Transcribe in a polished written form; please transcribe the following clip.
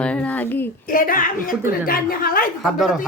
আগে এটা আমি একটু ডাইনে হালাই। হাত ধরো।